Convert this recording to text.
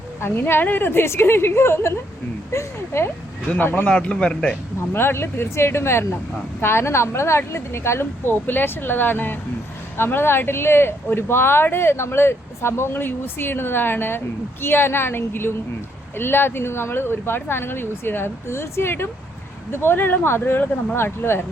അങ്ങനെയാണ് ഇവർ ഉദ്ദേശിക്കുന്നത് എനിക്ക് തോന്നുന്നത്. ഇത് നമ്മളെ നാട്ടിലും വരണ്ടേ? നമ്മളെ നാട്ടിൽ തീർച്ചയായിട്ടും വരണം. കാരണം നമ്മളെ നാട്ടിൽ ഇതിനേക്കാളും പോപ്പുലേഷൻ ഉള്ളതാണ്. നമ്മളെ നാട്ടിൽ ഒരുപാട് നമ്മൾ സംഭവങ്ങൾ യൂസ് ചെയ്യണതാണ്. കുക്ക് ചെയ്യാനാണെങ്കിലും എല്ലാത്തിനും നമ്മൾ ഒരുപാട് സാധനങ്ങൾ യൂസ് ചെയ്യുന്നതാണ്. തീർച്ചയായിട്ടും ഇതുപോലെയുള്ള മാതൃകകളൊക്കെ നമ്മളെ നാട്ടിൽ വരണം.